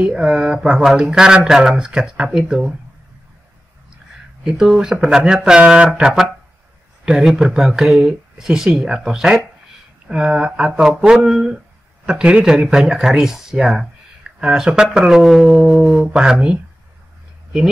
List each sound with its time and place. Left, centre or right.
0.0 s speech: centre
4.5 s speech: centre
7.1 s speech: centre
16.1 s speech: centre